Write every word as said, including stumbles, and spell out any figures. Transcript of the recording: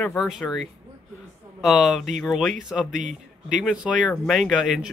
Anniversary of the release of the Demon Slayer manga in